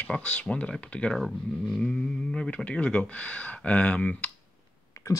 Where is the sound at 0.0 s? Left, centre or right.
Centre.